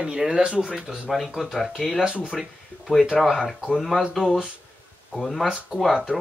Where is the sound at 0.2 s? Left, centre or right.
Right.